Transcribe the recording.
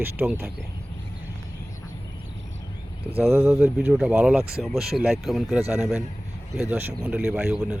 Strong থাকে। তো যাদের যাদের ভিডিওটা ভালো লাগছে অবশ্যই লাইক কমেন্ট করে জানাবেন প্রিয় দর্শক মণ্ডলী, ভাই বোনেরা।